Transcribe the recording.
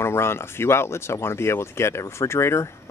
To run a few outlets. I want to be able to get a refrigerator.